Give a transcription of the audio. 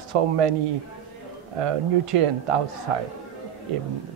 So many nutrients outside. In